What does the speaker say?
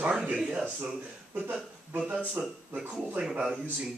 Darn good guess. So, but that's the cool thing about using.